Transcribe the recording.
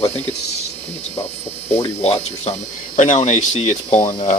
I think it's about 40 watts or something. Right now in AC it's pulling